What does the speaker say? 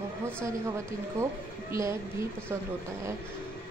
बहुत सारी ख़वातीन को ब्लैक भी पसंद होता है।